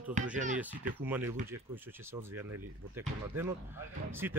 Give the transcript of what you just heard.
Здружение Сите хумани луѓе кои што ќе се одвива, нели, во текот на денот. Сите.